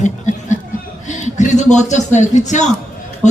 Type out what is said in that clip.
그래도 멋졌어요. 그쵸?